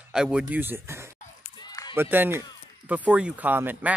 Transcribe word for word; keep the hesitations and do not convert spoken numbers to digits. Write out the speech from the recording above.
I would use it. But then, before you comment, Matt,